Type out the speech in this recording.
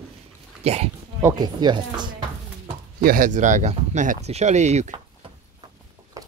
Gyere! Oké, jöhetsz. Jöhetsz, drágám. Mehetsz is eléjük.